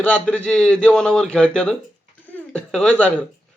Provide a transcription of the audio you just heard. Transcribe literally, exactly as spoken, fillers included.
रात्रीची देवानावर खेळत्यात. होय सागर?